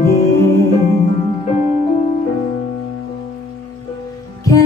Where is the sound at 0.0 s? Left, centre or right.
Centre.